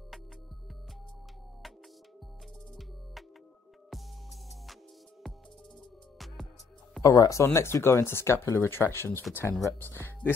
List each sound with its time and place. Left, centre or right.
6.1 s music: centre
7.0 s speech: left
7.4 s speech: left